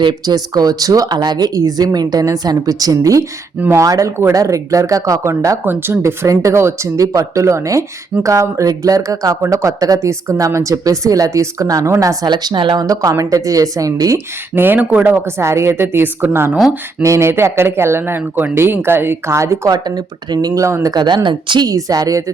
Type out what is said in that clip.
Drape చేసుకోవచ్చు. అలాగే easy maintenance అనిపించింది. మోడల్ కూడా రెగ్యులర్గా కాకుండా కొంచెం డిఫరెంట్గా వచ్చింది పట్టులోనే. ఇంకా రెగ్యులర్గా కాకుండా కొత్తగా తీసుకుందామని చెప్పేసి ఇలా తీసుకున్నాను. నా సెలక్షన్ ఎలా ఉందో కామెంట్ అయితే చేసేయండి. నేను కూడా ఒక శారీ అయితే తీసుకున్నాను. నేనైతే ఎక్కడికి వెళ్ళను అనుకోండి. ఇంకా ఈ ఖాదీ కాటన్ ఇప్పుడు ట్రెండింగ్లో ఉంది కదా, నచ్చి ఈ శారీ అయితే.